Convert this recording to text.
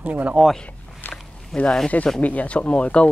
Nhưng mà nó oi. Bây giờ em sẽ chuẩn bị trộn mồi câu.